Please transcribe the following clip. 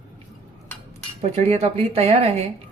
पचडी आता आपली तयार आहे.